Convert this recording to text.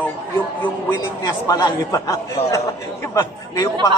Yung willingness pa lang, iba. Iba. Ngayon ko pa.